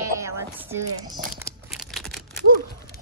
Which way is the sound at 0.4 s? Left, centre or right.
Centre.